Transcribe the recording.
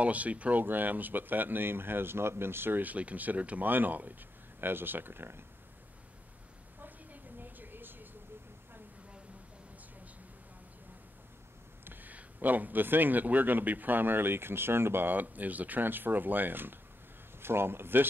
Policy programs, but that name has not been seriously considered to my knowledge as a secretary. What do you think the major issues will be confronting the Reagan administration with regard to agriculture? Well, the thing that we're going to be primarily concerned about is the transfer of land from this